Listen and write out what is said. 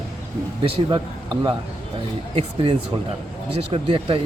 বেশিরভাগ আমরা experience holder, বিশেষ করে দু একটা।